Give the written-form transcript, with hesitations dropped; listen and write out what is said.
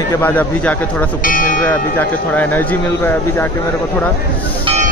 के बाद अभी जाके थोड़ा सुकून मिल रहा है, अभी जाके थोड़ा एनर्जी मिल रहा है, अभी जाके मेरे को थोड़ा।